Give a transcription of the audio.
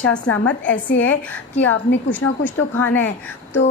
सलामत ऐसे है कि आपने कुछ ना कुछ तो खाना है। तो।